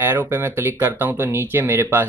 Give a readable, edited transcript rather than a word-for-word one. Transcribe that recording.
arrow पे मैं click करता हूँ तो नीचे मेरे पास